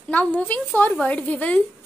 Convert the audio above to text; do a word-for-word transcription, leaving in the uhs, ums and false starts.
Now moving forward, we will